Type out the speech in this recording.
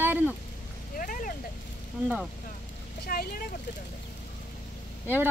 ആയിരുന്നു. ഉണ്ടോ? പക്ഷെ അതിലൂടെ കൊടുത്തിട്ടുണ്ട്. എവിടെ?